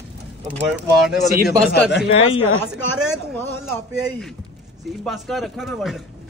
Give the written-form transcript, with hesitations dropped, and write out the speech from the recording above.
मारने वाले भी बस कर, बस कर रहे तू वहां लापे आई सी बस का रखा ना वर्ड।